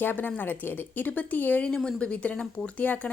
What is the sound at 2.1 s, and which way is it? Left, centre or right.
A woman's voice, left.